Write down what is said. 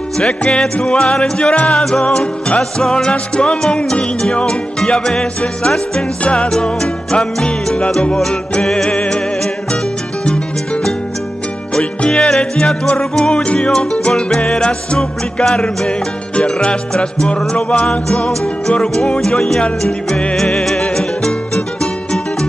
Sé que tú has llorado a solas como un niño y a veces has pensado a mi lado volver. Hoy quieres ya tu orgullo volver a suplicarme y arrastras por lo bajo tu orgullo y altivez.